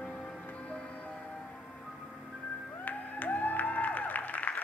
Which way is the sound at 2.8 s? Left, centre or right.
Left.